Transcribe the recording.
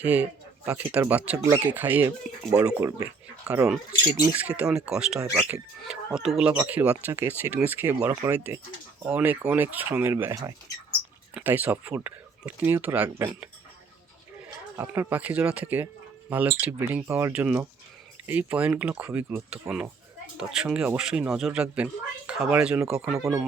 সে পাখি তার বাচ্চাগুলোকে খাইয়ে বড় করবে, কারণ সিড মিক্স খেতে অনেক কষ্ট হয় পাখির। অতগুলো পাখির বাচ্চাকে সিড মিক্স খেয়ে বড় করাইতে অনেক অনেক শ্রমের ব্যয় হয়। তাই সফট ফুড প্রতিনিয়ত রাখবেন। আপনার পাখি জোড়া থেকে ভালো একটি ব্রিডিং পাওয়ার জন্য এই পয়েন্টগুলো খুবই গুরুত্বপূর্ণ। তৎসঙ্গে অবশ্যই নজর রাখবেন খাবারের জন্য কখনো কোনো।